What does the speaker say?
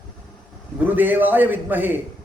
గురుదేవాయ విద్మహే.